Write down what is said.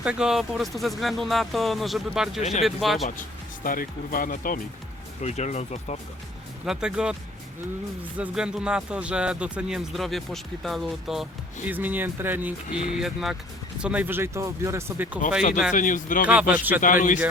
Dlatego po prostu ze względu na to, no żeby bardziej o siebie dbać. Zobacz, stary kurwa anatomik. Trójdzielną zastawkę. Dlatego ze względu na to, że doceniłem zdrowie po szpitalu, to i zmieniłem trening i jednak co najwyżej to biorę sobie kofeinę, Owca docenił zdrowie po kawę przed szpitalu i treningiem.